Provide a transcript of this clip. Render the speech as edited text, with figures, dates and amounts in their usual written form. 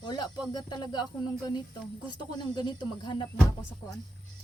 Wala pa agad talaga ako ng ganito. Gusto ko ng ganito. Maghanap nga ako sa kuan.